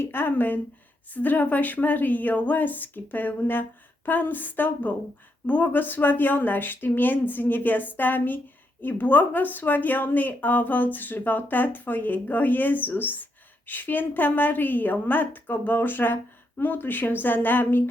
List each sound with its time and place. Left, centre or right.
0.0 s speech: left